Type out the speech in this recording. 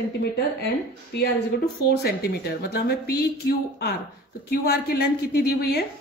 Centimetre and PR is equal to 4 centimetre. मतलब हमें PQR, तो QR की लेंथ कितनी दी हुई है?